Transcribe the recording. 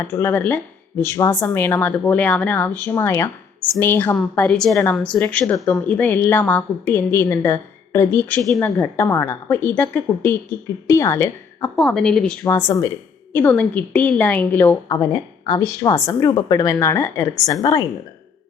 മറ്റുള്ളവരിൽ വിശ്വാസം വേണം. അതുപോലെ അവന് ആവശ്യമായ സ്നേഹം, പരിചരണം, സുരക്ഷിതത്വം ഇവയെല്ലാം ആ കുട്ടി എന്ത് ചെയ്യുന്നുണ്ട്? പ്രതീക്ഷിക്കുന്ന ഘട്ടമാണ്. അപ്പോൾ ഇതൊക്കെ കുട്ടിക്ക് കിട്ടിയാൽ അപ്പോൾ അവനിൽ വിശ്വാസം വരും. ഇതൊന്നും കിട്ടിയില്ല എങ്കിലോ അവന് അവിശ്വാസം രൂപപ്പെടുമെന്നാണ് എറിക്സൺ പറയുന്നത്.